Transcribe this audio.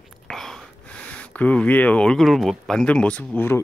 그 위에 얼굴을 만든 모습으로.